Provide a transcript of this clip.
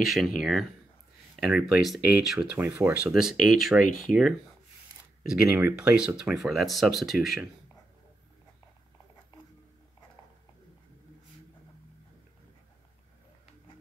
Here and replaced h with 24. So this h right here is getting replaced with 24. That's substitution.